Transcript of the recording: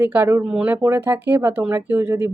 কারুর মনে পড়ে থাকে বা তোমরা কেউ যদি।